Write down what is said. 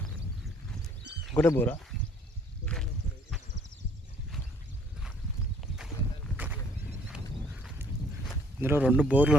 ఒకటే బోరా? ఇందులో రెండు బోర్లు.